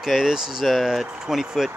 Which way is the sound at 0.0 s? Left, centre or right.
Centre.